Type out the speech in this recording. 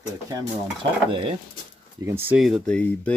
The camera on top there, you can see that the